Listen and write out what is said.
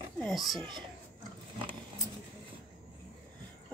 ऐसे।